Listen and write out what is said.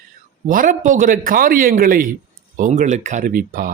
வரப்போகிற காரியங்களை உங்களுக்கு அறிவிப்பார்.